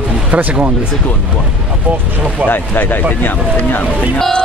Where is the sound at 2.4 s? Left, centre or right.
Left.